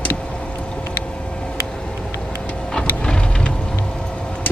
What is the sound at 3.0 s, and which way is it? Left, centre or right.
Vehicle, left.